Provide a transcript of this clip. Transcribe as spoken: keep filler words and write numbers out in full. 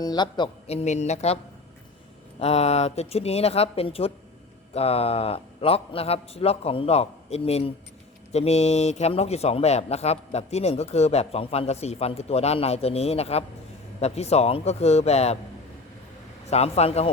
รับดอกเอ็นมินนะครับ อ่าตัวชุดนี้นะครับเป็นชุด อ่าล็อกนะครับชุดล็อกของดอกเอ็นมิน จะมี cam lock อยู่ สอง แบบนะครับ แบบที่ หนึ่ง ก็คือแบบ สอง ฟันกับ สี่ ฟันคือตัวด้านในตัวนี้นะครับ แบบที่ สอง ก็คือแบบ สาม ฟันกับ